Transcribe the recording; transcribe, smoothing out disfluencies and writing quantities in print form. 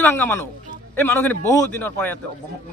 ভাংগা মানুহ, এই মানুহখিনি বহুত দিনৰ পৰা ইয়াতে।